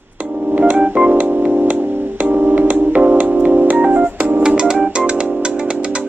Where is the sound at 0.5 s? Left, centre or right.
Right.